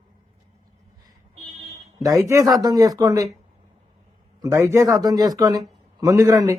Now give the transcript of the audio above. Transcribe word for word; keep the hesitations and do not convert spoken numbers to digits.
దయచేసి అర్థం చేసుకోండి, దయచేసి అర్థం చేసుకొని ముందుకు రండి.